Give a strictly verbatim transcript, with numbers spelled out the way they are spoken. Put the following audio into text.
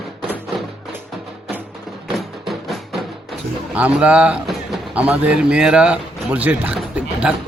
আমরা আমাদের মেয়েরা বলছে ঢাক ঢাক।